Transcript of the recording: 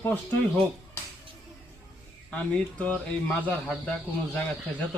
কষ্টই হোক, আমি তোর এই মাজার হাড্ডা কোনো জায়গা থেকে যত।